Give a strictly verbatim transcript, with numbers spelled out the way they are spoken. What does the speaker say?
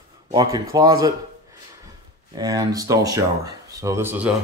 Walk-in closet and stall shower. So this is a